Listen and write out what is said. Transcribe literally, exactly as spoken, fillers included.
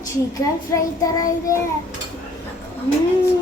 Chicken fry ಥರ ಇದೆ. ಹ್ಮ್.